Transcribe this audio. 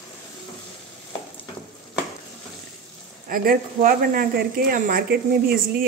अगर खोआ बना करके या मार्केट में भी इजली।